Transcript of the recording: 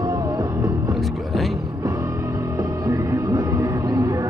Looks good, eh?